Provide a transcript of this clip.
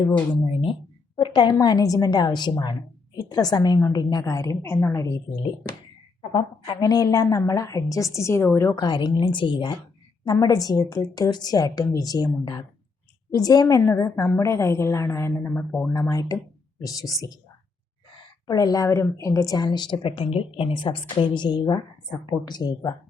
പോകുന്നതിന് ഒരു time management ആവശ്യമാണ്. ഇത്ര സമയം കൊണ്ട് ഇന്ന കാര്യം എന്നുള്ള രീതിയിൽ. അപ്പം അങ്ങനെയെല്ലാം നമ്മൾ അഡ്ജസ്റ്റ് ചെയ്ത് ഓരോ കാര്യങ്ങളും ചെയ്താൽ നമ്മുടെ ജീവിതത്തിൽ തീർച്ചയായിട്ടും വിജയമുണ്ടാകും. വിജയം എന്നത് നമ്മുടെ കൈകളിലാണ് എന്ന് നമ്മൾ പൂർണ്ണമായിട്ടും വിശ്വസിക്കുക. അപ്പോൾ എല്ലാവരും എന്റെ ചാനൽ ഇഷ്ടപ്പെട്ടെങ്കിൽ എന്നെ സബ്സ്ക്രൈബ് ചെയ്യുക, സപ്പോർട്ട് ചെയ്യുക.